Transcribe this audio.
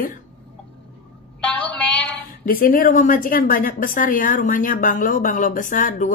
Sanggup, Mem. Di sini rumah majikan banyak besar ya, rumahnya banglo, banglo besar, 2,